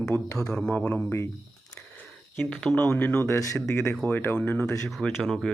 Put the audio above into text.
বৌদ্ধ ধর্মাবলম্বী। কিন্তু তোমরা অন্যান্য দেশের দিকে দেখো, এটা অন্যান্য দেশে খুবই জনপ্রিয়।